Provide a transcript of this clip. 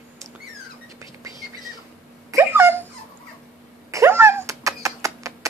You big baby. Come on. Come on.